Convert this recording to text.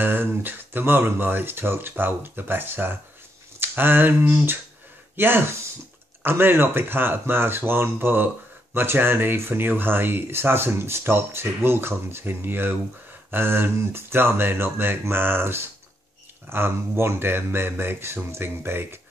And the more and more it's talked about, the better. And yeah, I may not be part of MarsOne, but my journey for new heights hasn't stopped. It will continue. And that may not make Mars, one day may make something big.